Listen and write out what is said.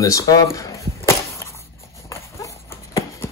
This up.